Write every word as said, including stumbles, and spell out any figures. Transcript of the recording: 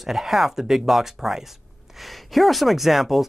At half the big box price. Here are some examples.